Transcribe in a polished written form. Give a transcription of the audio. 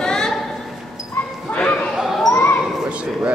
Where's the red?